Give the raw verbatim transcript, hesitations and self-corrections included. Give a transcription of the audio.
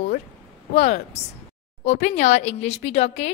Verbs. Open your English Bee docket.